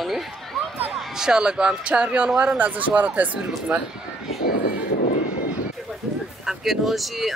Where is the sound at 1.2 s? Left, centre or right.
Centre.